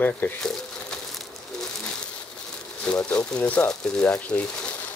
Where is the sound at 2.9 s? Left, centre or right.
Centre.